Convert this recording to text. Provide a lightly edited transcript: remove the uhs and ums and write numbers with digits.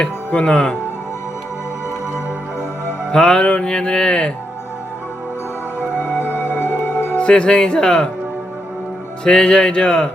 구나. 바로 니네들의 스승이자 제자이자.